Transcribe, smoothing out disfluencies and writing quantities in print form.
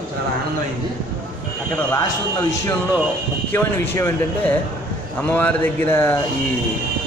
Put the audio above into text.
చాలా ఆనందమైంది. అక్కడ రాసి ఉన్న విషయంలో ముఖ్యమైన విషయం ఏంటంటే అమ్మవారి దగ్గర ఈ